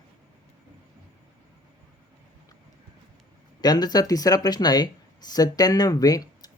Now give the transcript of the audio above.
त्यानंतरचा तिसरा प्रश्न आहे, 97वे.